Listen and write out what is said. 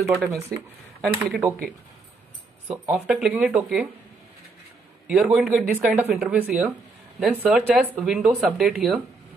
.msc and click it OK. So after clicking it OK, you are going to get this kind of interface here. Then search as Windows Update here.